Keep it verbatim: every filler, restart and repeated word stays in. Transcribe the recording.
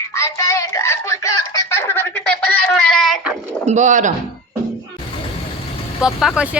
आता एक- पुढच्या हप्त्यापासून आमचे पेपर लागणार आहेत. बरं. पप्पा कसे?